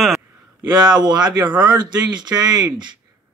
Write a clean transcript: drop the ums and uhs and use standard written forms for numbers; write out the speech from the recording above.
Yeah, well, have you heard things change?